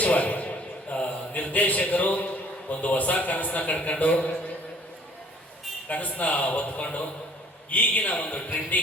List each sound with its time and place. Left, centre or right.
0.0 s a man's voice: left
5.9 s a man's voice: left